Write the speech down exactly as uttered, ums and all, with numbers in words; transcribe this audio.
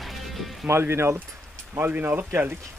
Malvin'i alıp Malvin'i alıp geldik.